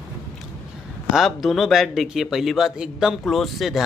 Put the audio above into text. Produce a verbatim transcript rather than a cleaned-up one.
आप दोनों बैट देखिए, पहली बात एकदम क्लोज से ध्यान।